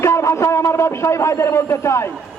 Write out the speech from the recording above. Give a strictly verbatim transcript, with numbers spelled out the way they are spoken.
ভাষায় আমার ব্যবসায়ী ভাইদের বলতে চাই।